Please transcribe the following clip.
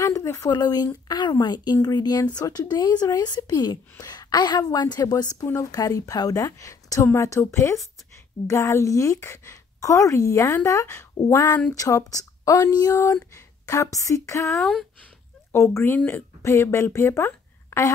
And the following are my ingredients for today's recipe. I have 1 tablespoon of curry powder, tomato paste, garlic, coriander, 1 chopped onion, capsicum or green bell pepper. I